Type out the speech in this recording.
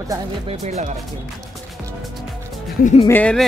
बचाने के लिए पेड़ लगा रखे हैं। मेरे।